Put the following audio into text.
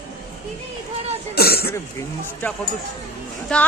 বেঞ্চটা কত সুন্দর।